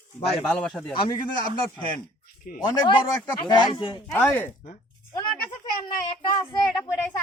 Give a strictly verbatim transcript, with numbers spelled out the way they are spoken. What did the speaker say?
ভাই ভালোবাসা দিয়ে। আমি কিন্তু আপনার ফ্যান, অনেক বড় একটা ফ্যান। ওনার কাছে ফ্যান নাই, একটা আছে, এটা পরে।